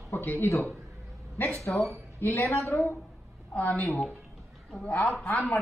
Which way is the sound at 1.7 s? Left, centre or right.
Left.